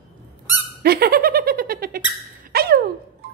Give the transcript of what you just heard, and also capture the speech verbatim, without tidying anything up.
Ayo.